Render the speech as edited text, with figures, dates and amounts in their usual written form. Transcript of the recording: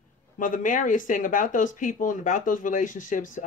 Mother Mary is saying about those people and about those relationships.